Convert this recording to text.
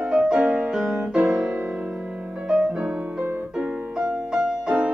(no speech)